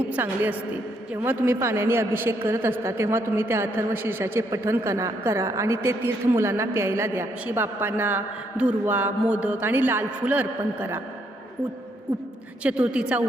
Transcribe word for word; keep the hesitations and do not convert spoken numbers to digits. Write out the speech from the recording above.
खूप चांगले असते. जेव्हा तुम्ही पाण्याने अभिषेक करत असता तेव्हा तुम्ही त्या अथर्व शीर्षाचे पठण करा करा आणि ते तीर्थ मुलांना प्यायला द्या. श्री बाप्पांना दुर्वा, मोदक आणि लाल फुलं अर्पण करा. उ उप चतुर्थीचा.